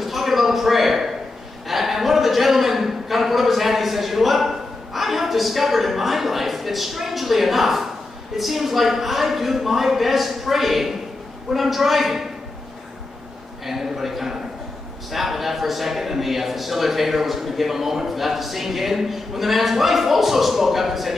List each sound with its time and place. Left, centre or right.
0.0 s a sound: centre
8.4 s a man's voice: centre
13.7 s a man's voice: centre